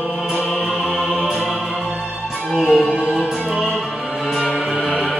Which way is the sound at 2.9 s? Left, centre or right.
Centre.